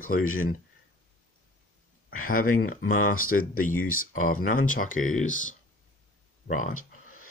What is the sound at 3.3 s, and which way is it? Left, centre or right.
Speech, left.